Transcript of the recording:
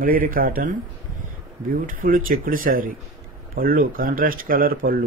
Mangalagiri cotton beautiful checked sari. పళ్ళు contrast colour పళ్ళు.